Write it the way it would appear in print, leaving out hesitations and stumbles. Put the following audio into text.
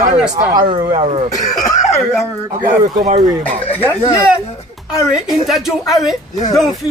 Understand? Harry we are work with. Harry come a Rema. Yeah. Harry, interview Harry. Yeah. Don't feel.